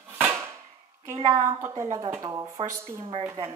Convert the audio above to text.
Kailangan ko talaga to for steamer din.